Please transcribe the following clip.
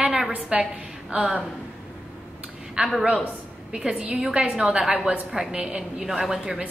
And I respect Amber Rose, because you guys know that I was pregnant and, you know, I went through a